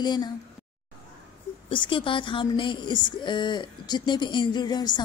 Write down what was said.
लेना। उसके बाद हमने इस जितने भी इंग्रेडिएंट्स।